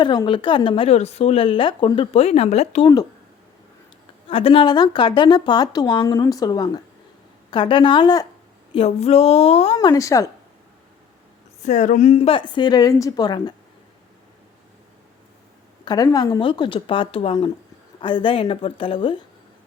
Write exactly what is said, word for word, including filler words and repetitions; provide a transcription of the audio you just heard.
உங்களுக்கு அந்த மாதிரி ஒரு சூழலில் கொண்டு போய் நம்மளை தூண்டும். அதனால தான் கடனை பார்த்து வாங்கணும்னு சொல்லுவாங்க. கடனால் எவ்வளோ மனுஷால் ச ரொம்ப சீரழிஞ்சு போகிறாங்க. கடன் வாங்கும்போது கொஞ்சம் பார்த்து வாங்கணும். அதுதான் என்னை பொறுத்தளவு.